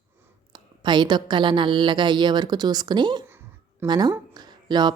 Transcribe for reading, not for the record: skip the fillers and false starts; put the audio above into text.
పై తొక్క అలా నల్లగా అయ్యే వరకు చూసుకుని మనం లోపల.